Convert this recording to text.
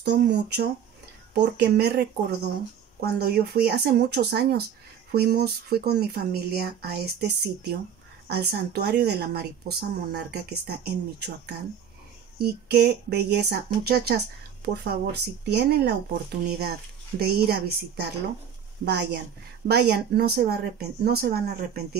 Mucho porque me recordó cuando yo fui hace muchos años, fui con mi familia a este sitio, al santuario de la mariposa monarca que está en Michoacán. Y qué belleza, muchachas, por favor, si tienen la oportunidad de ir a visitarlo, vayan, vayan, no se van a arrepentir.